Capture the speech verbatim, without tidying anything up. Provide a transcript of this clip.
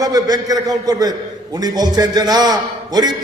ব্যাংকের অ্যাকাউন্ট করবে। উনি বলছেন যে না, গরিব।